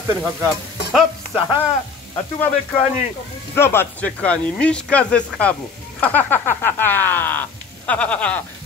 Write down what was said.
Ten hop, hop, hopsa, ha. A tu mamy, kochani, zobaczcie, kochani, miśka ze schabu.